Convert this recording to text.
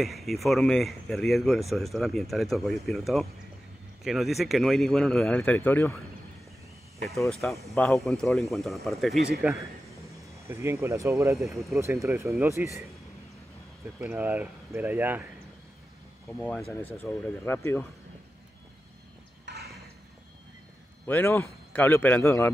Informe de riesgo de nuestro gestor ambiental Héctor Hoyos Pinotao, que nos dice que no hay ninguna novedad en el territorio, que todo está bajo control en cuanto a la parte física. Se siguen con las obras del futuro centro de zoonosis. Ustedes pueden ver allá cómo avanzan esas obras de rápido. Bueno, cable operando normalmente.